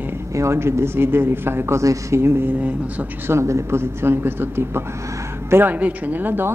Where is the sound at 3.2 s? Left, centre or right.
Right.